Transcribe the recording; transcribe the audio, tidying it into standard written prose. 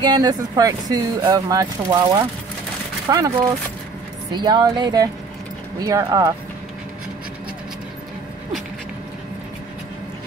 Again, this is part 2 of my Chihuahua Chronicles. See y'all later. We are off.